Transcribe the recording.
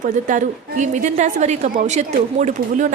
పొందుతారు. ఈ మిథున రాశి వారి యొక్క భవిష్యత్తు మూడు పువ్వులు.